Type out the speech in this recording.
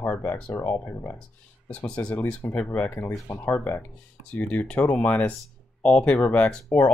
Hardbacks or all paperbacks. This one says at least one paperback and at least one hardback. So you do total minus all paperbacks or